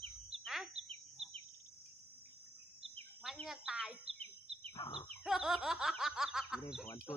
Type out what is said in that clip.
ฮะ มันเงื่อนตาย ไม่ได้ถอนต้น